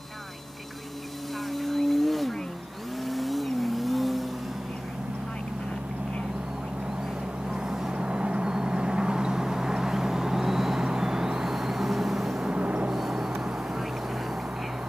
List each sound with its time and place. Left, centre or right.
1.5 s a sound: centre
3.0 s vehicle: centre
7.6 s vehicle: centre
7.9 s vehicle: right; by 12.4 s centre
12.4 s vehicle: right
12.9 s vehicle: centre